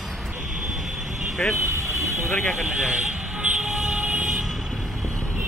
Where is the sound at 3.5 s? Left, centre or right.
Centre.